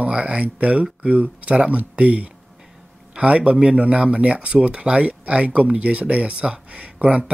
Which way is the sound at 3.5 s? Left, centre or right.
Right.